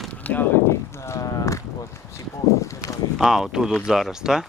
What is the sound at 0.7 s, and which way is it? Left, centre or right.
Run, left.